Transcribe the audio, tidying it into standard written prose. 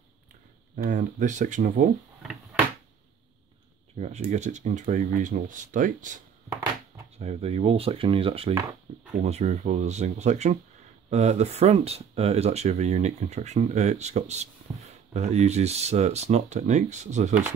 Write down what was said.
And this section of wall to actually get it into a reasonable state. So the wall section is actually almost removable as a single section. The front is actually of a unique construction. It's got uses snot techniques, so